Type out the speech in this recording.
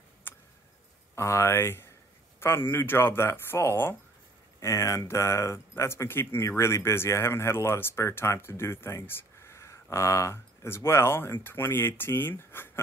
I found a new job that fall, and that's been keeping me really busy. I haven't had a lot of spare time to do things. As well, in 2018,